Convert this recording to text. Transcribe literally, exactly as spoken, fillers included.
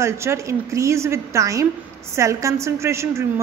Culture increase with time. Cell concentration.